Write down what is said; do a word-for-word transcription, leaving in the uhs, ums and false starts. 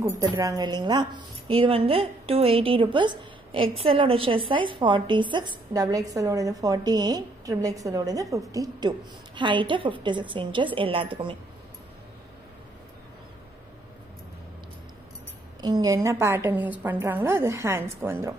கொடுத்துடுறாங்க இல்லைங்களா? இது வந்து two eighty rupees. எக்ஸலோட chest size forty six, double எக்ஸலோடது forty eight, triple எக்ஸலோடது fifty two, height fifty six inches எல்லாத்துக்குமே. இங்கே என்ன பேட்டர்ன் யூஸ் பண்ணுறாங்களோ அது ஹேண்ட்ஸ்க்கு வந்துடும்.